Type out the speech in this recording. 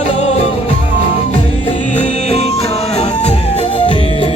నాకై.